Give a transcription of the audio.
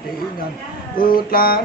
Thị nhân. Ư tla.